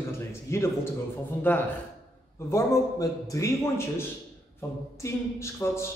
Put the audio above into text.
Atleten, hier de WOD to go van vandaag. We warmen op met 3 rondjes van 10 squats.